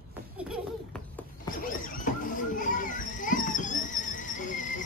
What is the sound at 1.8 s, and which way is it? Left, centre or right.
Children playing, left.